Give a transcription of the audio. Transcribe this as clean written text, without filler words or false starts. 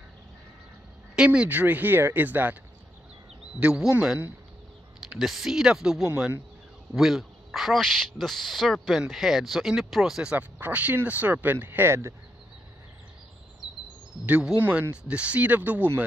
Imagery here is that the woman, the seed of the woman, will crush the serpent head. So in the process of crushing the serpent head, the seed of the woman